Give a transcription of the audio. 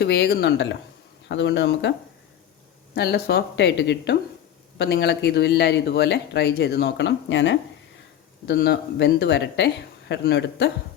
വേകുന്നുണ്ടല്ലോ, അതുകൊണ്ട് നമുക്ക് നല്ല സോഫ്റ്റായിട്ട് കിട്ടും. അപ്പം നിങ്ങളൊക്കെ എല്ലാവരും ഇതുപോലെ ട്രൈ ചെയ്ത് നോക്കണം. ഞാൻ ഇതൊന്ന് വെന്ത് വരട്ടെ, ഒരെണ്ണമെടുത്ത്.